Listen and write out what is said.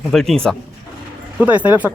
Veltinsa. Tutaj jest najlepsza.